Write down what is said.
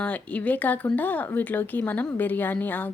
ఇవే కాకుండా వీటిలోకి మనం బిర్యానీ ఆకు.